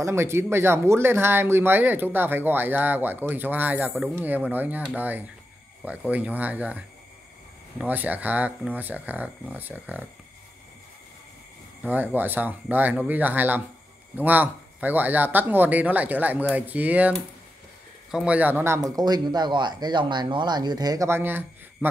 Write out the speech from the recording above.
Là 19, bây giờ muốn lên 20 mấy thì chúng ta phải gọi ra, gọi cấu hình số 2 ra, có đúng như em vừa nói nhá. Đây, gọi cấu hình số 2 ra. Nó sẽ khác, nó sẽ khác, nó sẽ khác. Đấy, gọi xong. Đây, nó viết ra 25. Đúng không? Phải gọi ra tắt nguồn đi, nó lại trở lại 19. Không bao giờ nó nằm ở cấu hình chúng ta gọi. Cái dòng này nó là như thế các bác nhá.